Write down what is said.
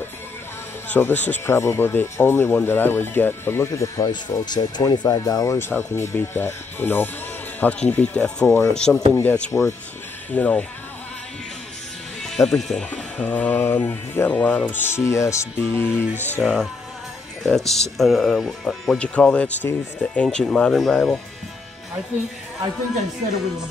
So this is probably the only one that I would get. But look at the price, folks. At $25, how can you beat that? You know, how can you beat that for something that's worth, you know, everything? You got a lot of CSBs. That's, what'd you call that, Steve? The Ancient Modern Bible? I think I said it was.